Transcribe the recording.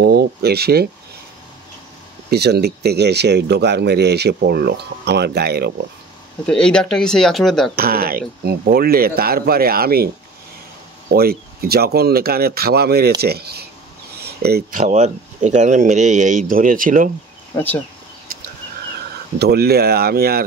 ও এসে পিছন দিক থেকে এসে ওই ডোকার মেরে এসে পড়লো আমার গায়ের ওপর। তো এই দাগটা কি সেই আঁচড়ের দাগ? হ্যাঁ, পড়লে তারপরে আমি ওই যখন এখানে থাবা মেরেছে, এই থাবার এখানে মেরে এই ধরেছিল। আচ্ছা। ধরলে আমি আর।